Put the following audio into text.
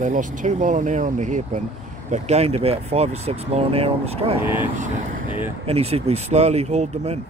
They lost 2 mile an hour on the hairpin, but gained about 5 or 6 mile an hour on the straight. Yeah, sure. Yeah. And he said we slowly hauled them in.